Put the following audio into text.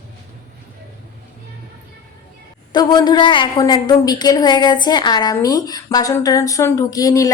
তো বন্ধুরা, এখন একদম বিকেল হয়ে গেছে আর আমি বাসন টাসন ঢুকিয়ে নিলাম।